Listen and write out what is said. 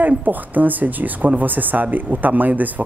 A importância disso quando você sabe o tamanho desse focal?